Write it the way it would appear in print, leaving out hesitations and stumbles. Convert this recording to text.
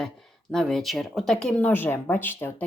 На вечір. Отаким ножем, бачите, отаким.